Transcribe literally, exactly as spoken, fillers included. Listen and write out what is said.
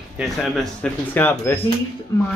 Yeah, it's M S Snip and Scarborough, this. Please mind.